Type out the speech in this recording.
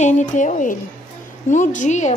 No dia.